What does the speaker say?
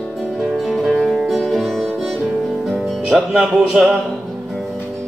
Żadna burza.